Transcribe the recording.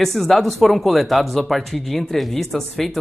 Esses dados foram coletados a partir de entrevistas feitas